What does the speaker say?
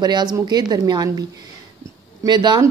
बर आज़मों के दरमियान भी। मैदान।